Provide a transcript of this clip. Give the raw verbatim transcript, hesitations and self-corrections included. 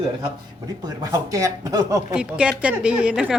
นะครับวันนี้เปิดวาล์วแก๊ส ติดแก๊สจะดีนะคะ